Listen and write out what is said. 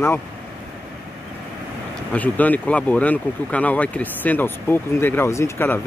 Ajudando e colaborando com que o canal vai crescendo aos poucos, um degrauzinho de cada vez.